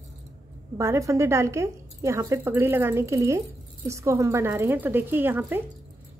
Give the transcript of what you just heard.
12 फंदे डाल के यहाँ पे पगड़ी लगाने के लिए इसको हम बना रहे हैं। तो देखिए यहाँ पे।